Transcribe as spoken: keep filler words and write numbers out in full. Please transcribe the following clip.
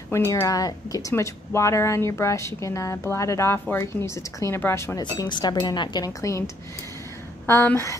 When you uh, get too much water on your brush, you can uh, blot it off, or you can use it to clean a brush when it's being stubborn and not getting cleaned. Um,